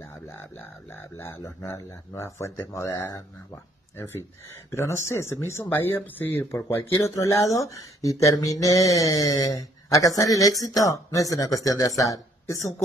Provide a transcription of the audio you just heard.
Bla, bla, bla, bla, bla, las nuevas fuentes modernas, bueno, en fin. Pero no sé, se me hizo un bahía seguir por cualquier otro lado y terminé. Alcanzar el éxito no es una cuestión de azar, es un